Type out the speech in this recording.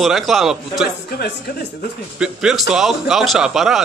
Reklāma. Kāpēc tie tas Pirkstu augšā parādi.